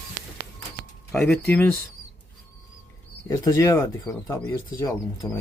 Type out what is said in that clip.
Kaybettiğimiz yırtıcıya verdik onu. Tabi yırtıcı aldı muhtemelen.